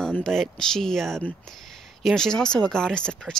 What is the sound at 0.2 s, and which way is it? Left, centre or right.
Speech, centre.